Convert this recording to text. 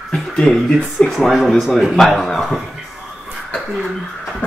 Damn, you did 6 lines on this one and 5 on that one. Dude.